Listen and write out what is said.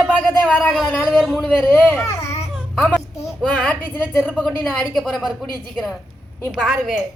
பார்க்கத்தே வராங்களா 4 பேர் 3 பேர்? ஆமா, உன் ஆர்டிசில செருப்பை கொண்டு நான் அடிக்க போறேன் பாரு, கூடிய சீக்கிரம் நீ பாருவே.